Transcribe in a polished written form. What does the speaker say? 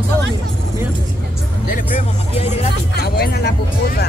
Todo, mira, mira. Dele pruebe, mamá, aquí aire gratis. Está buena la pupusa.